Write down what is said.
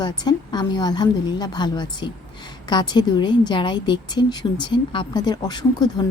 আছেন। আমিও আলহামদুলিল্লাহ ভালো আছি। কাছে দূরে যারাই দেখছেন শুনছেন, আপনাদের অসংখ্য ধন্যবাদ।